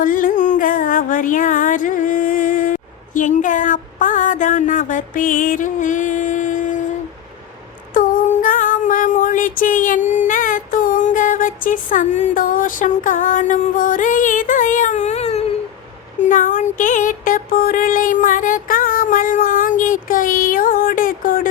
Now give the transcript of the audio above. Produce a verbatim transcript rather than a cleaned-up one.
சொல்லுங்க அவர் யாரு? எங்க அப்பா தான் அவர் பேரு. தூங்காம முழிச்சு என்ன தூங்க வச்சு சந்தோஷம் காணும் ஒரு இதயம். நான் கேட்ட பொருளை மறக்காமல் வாங்கி கையோடு கொடு.